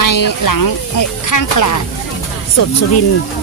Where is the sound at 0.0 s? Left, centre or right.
Left.